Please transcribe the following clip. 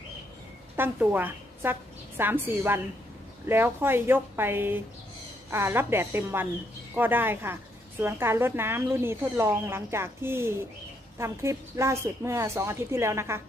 ตั้งตัวสัก 3-4 วัน แล้วค่อยยกไป รับแดดเต็มวันก็ได้ค่ะ ส่วนการรดน้ำรุ่นนี้ทดลองหลังจากที่ ทำคลิปล่าสุดเมื่อ 2 อาทิตย์ที่แล้วนะคะ